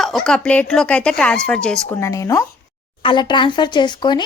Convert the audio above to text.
ఒక ప్లేట్లోకి అయితే ట్రాన్స్ఫర్ చేసుకున్నా నేను. అలా ట్రాన్స్ఫర్ చేసుకొని.